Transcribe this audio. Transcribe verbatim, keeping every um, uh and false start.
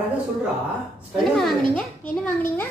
அழகா சொல்றா. என்ன வாங்குனீங்க? என்ன வாங்குனீங்க?